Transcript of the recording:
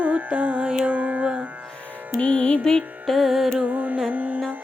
ತಾಯವ್ವ, ನೀ ಬಿಟ್ಟರು ನನ್ನ.